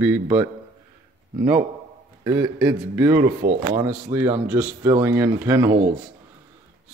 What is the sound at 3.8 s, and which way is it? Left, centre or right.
Speech, centre.